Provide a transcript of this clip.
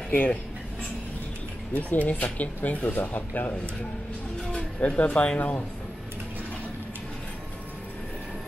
Sake. You see any sake? Bring to the hotel and drink. Better buy now.